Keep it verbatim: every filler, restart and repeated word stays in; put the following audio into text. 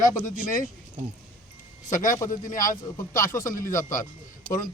पद्धतीने सगळ्या पद्धतीने आज फक्त आश्वासन दिली जातात, परंतु.